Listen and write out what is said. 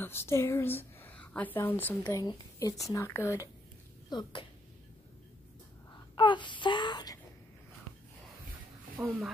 Upstairs, I found something. It's not good. Look. I found. Oh my.